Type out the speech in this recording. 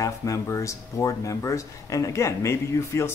Members, board members, and again, maybe you feel